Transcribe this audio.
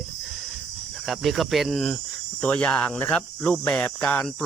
นะครับนี่ก็เป็นตัวอย่างนะครับ รูปแบบการ